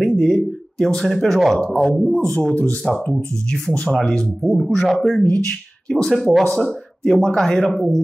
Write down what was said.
Empreender, ter um CNPJ. Alguns outros estatutos de funcionalismo público já permitem que você possa ter uma carreira,